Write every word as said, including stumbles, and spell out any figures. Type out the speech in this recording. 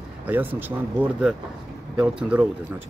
A ja sam član borda Belt and Road, znači.